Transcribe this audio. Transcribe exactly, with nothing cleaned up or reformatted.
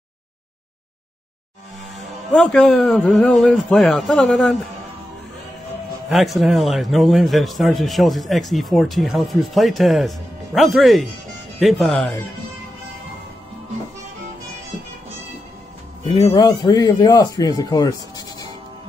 Welcome to the No Limbs Playhouse. Da-da-da-da. Accident Allies, No Limbs, and Sergeant Schulze's X E fourteen House Rules Playtest. Round three, Game five. Beginning of round three of the Austrians, of course.